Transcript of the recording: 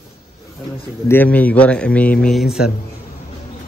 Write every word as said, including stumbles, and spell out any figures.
Dia mie goreng, mie mie instan.